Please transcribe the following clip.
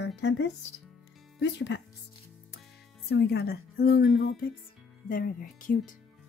Tempest booster packs. So we got a Alolan Vulpix, very, very cute.